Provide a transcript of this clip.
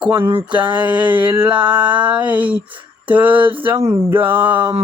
คนใจร้าย เธอต้องยอม